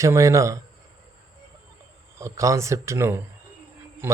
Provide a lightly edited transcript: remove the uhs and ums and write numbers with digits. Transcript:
ముఖ్యమైన కాన్సెప్ట్ను.